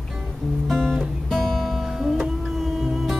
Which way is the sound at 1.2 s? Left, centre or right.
Centre.